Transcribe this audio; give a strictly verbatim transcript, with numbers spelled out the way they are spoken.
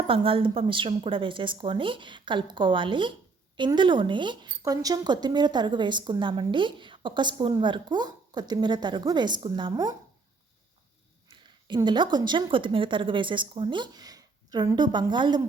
బంగాళదుంప మిశ్రమం కూడా వేసేసుకొని కలుపుకోవాలి. ఇందులోనే కొంచెం కొత్తిమీర తరుగు వేసుకుందామండి. ఒక స్పూన్ వరకు కొత్తిమీర తరుగు వేసుకుందాము. ఇందులో కొంచెం కొత్తిమీర తరుగు వేసేసుకొని రెండు బంగాళదుంప.